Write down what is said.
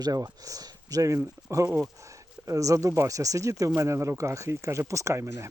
Вже він задубався сидіти в мене на руках і каже: "Пускай мене".